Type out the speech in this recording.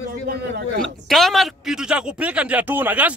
Kama kitu cha kupika ndio hatuna gas.